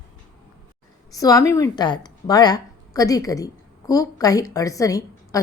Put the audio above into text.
स्वामी म्हणतात, बाळा, कधीकधी खूप काही अडचणी.